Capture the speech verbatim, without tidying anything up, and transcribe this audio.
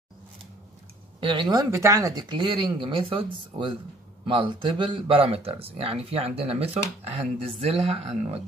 العنوان بتاعنا declaring methods with multiple parameters، يعني في عندنا method هندزلها.